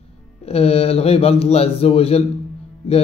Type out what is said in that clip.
الغيب على الله عز وجل.